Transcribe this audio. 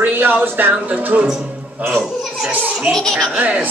Three O's down to two. Oh. The sweet caress.